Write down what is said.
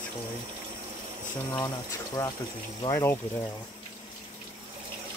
The Cimarron Crackers is right over there.